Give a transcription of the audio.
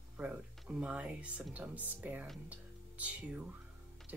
Road. My symptoms spanned two